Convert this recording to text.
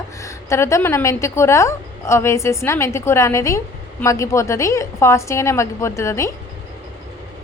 తర్వాత మనం మెంతికూర వేసేసిన మెంతికూర అనేది మగ్గిపోతుంది, ఫాస్ట్గానే మగ్గిపోతుంది అది.